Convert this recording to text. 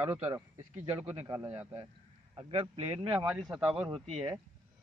चारों तरफ इसकी जड़ को निकाला जाता है। अगर प्लेन में हमारी सतावर होती है।